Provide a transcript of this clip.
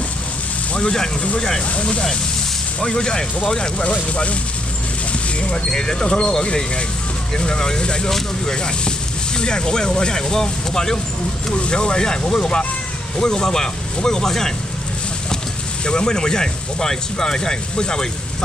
我个只，50个只，我个只，我个只，500只，500块，500两。我到头攞过去嚟，来到头去来看，呢个只500 500只，500 500两，有条500只，500 500，500 500块，500 500只，有人买两位只，500、700只，买三位。